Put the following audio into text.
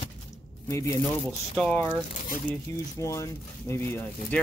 Maybe a notable star would be a huge one. Maybe like a